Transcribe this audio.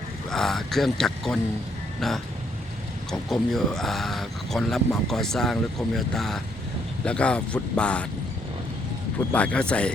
เครื่องจักรกล นะ ของกรมโย คนรับเหมาก่อสร้างหรือกรมโยธา แล้วก็ฟุตบาท ฟุตบาทก็ใส่